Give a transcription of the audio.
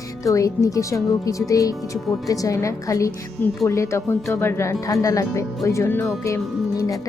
তো এথনিকের সঙ্গেও কিছুতেই কিছু পরতে চায় না, খালি পরলে তখন তো আবার ঠান্ডা লাগবে, ওই জন্য ওকে ইনারটা।